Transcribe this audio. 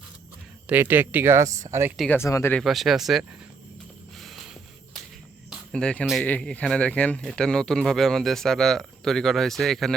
তো এটা একটি গাছ, আর একটি গাছ আমাদের এই পাশে আছে। দেখেন, এখানে দেখেন, এটা নতুনভাবে আমাদের চারা তৈরি করা হয়েছে। এখানে।